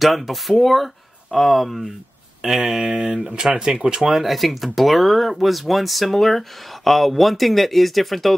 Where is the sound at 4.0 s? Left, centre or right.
Centre.